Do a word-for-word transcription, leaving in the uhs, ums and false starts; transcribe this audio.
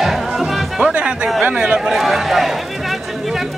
ನೋಡಿ ಅಂತ ಬೆನ್ನು ಎಲ್ಲ ಬರೀ.